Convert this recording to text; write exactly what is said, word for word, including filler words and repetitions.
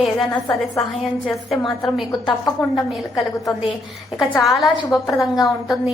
ఏదైనా సరే సహాయం చేస్తే మాత్రం మీకు తప్పకుండా మేలు కలుగుతుంది. ఇక చాలా శుభప్రదంగా ఉంటుంది.